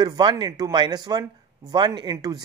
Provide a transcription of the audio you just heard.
फिर 1 into -1, 1 into.